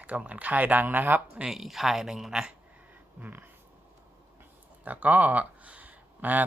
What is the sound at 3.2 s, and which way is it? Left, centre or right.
Speech, right.